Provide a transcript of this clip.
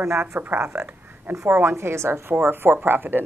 Not-for-profit, and 401ks are for for-profit.